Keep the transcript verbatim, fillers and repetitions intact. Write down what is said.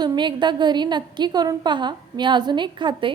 तुम्ही एकदा घरी नक्की करून पहा. मी अजूनही खाते.